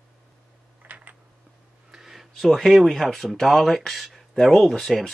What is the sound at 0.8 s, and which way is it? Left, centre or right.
Typing, right.